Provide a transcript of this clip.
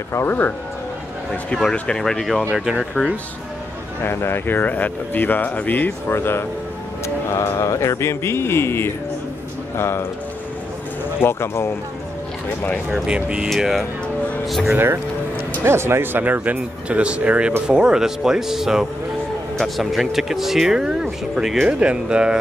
Phra River. These people are just getting ready to go on their dinner cruise. And here at Viva Aviv for the Airbnb welcome home. I got my Airbnb sticker there. Yeah, it's nice. I've never been to this area before, or this place, so got some drink tickets here, which is pretty good, and